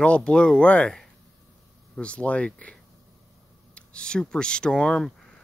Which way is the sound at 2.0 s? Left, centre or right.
Left.